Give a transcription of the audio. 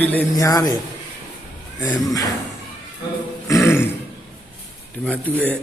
လည်းများတယ်။ဒီမှာသူ့ရဲ့